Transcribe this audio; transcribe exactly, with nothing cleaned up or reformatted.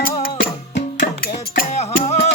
বুকেতে।